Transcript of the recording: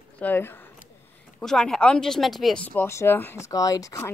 So we'll try and. I'm just meant to be a spotter, his guide, kind.